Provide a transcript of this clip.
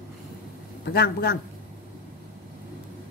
Pegang, pegang.